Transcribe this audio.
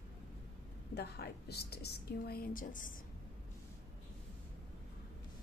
The High Priestess. क्यों आई angels?